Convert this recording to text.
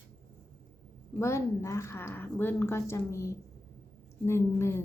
เบิ้ลนะคะ เบิ้ลก็จะมี 11